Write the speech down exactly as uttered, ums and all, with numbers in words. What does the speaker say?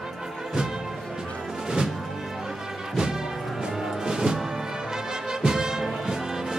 (no speech)